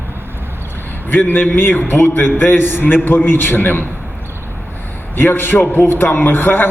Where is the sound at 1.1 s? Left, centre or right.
Left.